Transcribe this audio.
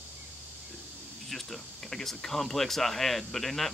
Just I guess a complex I had, but in that